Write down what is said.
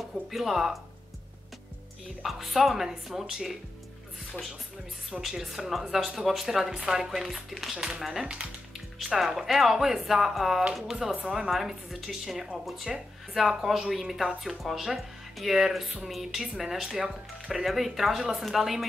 Kupila i ako se ovo meni smuči, zaslužila sam da mi se smuči, jer stvarno, zašto uopšte radim stvari koje nisu tipične za mene. Šta je ovo? E, ovo je za, uzela sam ove maramice za čišćenje obuće, za kožu i imitaciju kože, jer su mi čizme nešto jako prljave i tražila sam da li imaju.